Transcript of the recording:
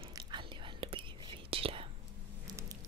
Al livello più difficile.